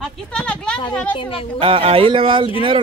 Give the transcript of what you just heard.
Aquí está la Gladys, a ver si va. Ahí le va el dinero.